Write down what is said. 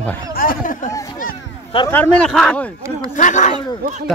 Khar, khar, mena khar. Khar, khar.